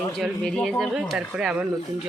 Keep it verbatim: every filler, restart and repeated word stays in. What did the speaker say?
জল বেরিয়ে যাবে, তারপরে আবার নতুন জল।